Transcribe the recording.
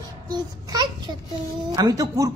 কি খাচ্ছ তুমি? আমি তো।